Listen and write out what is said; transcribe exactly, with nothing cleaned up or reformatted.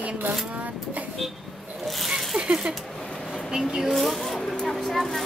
Dingin banget. Thank you. Sama-sama.